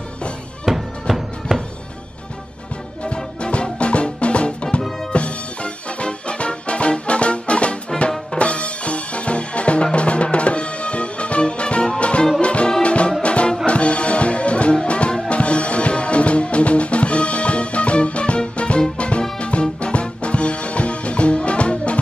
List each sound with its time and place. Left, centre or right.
0.7 s music: centre
3.8 s music: left
7.9 s music: centre
8.4 s music: left